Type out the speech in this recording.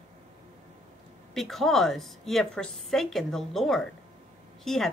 Because ye have forsaken the Lord, he hath